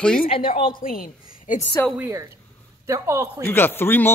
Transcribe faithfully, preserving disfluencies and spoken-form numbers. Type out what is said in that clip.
Clean? And they're all clean. It's so weird. They're all clean. You got three months.